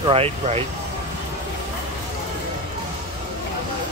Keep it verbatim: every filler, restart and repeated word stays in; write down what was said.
Right, right.